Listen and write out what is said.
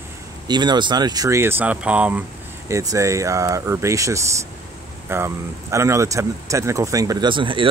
Even though it's not a tree, it's not a palm, it's a herbaceous, I don't know the technical thing, but it doesn't